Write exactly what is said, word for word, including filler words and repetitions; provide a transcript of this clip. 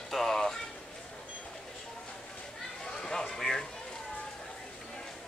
The... That was weird.